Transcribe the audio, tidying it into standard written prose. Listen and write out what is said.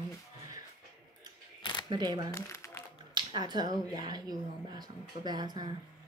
My dad bought. I told y'all he was gonna buy something for Valentine's.